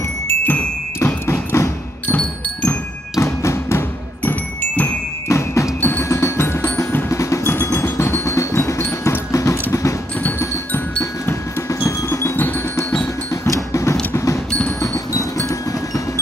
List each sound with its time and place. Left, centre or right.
0.3 s music: left
1.2 s a sound: left
3.2 s music: left
4.2 s music: left
5.3 s music: left
5.8 s music: left
6.0 s percussion: left
7.1 s music: left
7.4 s music: left
9.3 s a sound: left
10.7 s music: left
13.3 s music: left